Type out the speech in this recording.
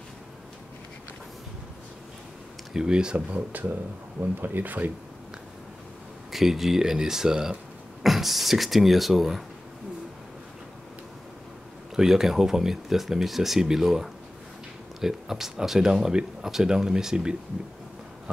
It weighs about 1.85 kg and is 16 years old. So you can hold for me. Just let me just see below. Upside down a bit. Upside down. Let me see a bit.